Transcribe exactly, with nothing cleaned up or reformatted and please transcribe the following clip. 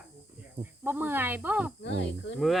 บ่เมื่อยบ่ เงยขึ้น เมื่อ